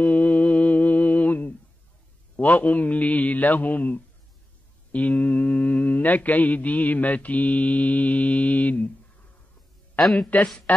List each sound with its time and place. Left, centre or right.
0.0 s humming: left
2.3 s mantra: left
10.3 s mantra: left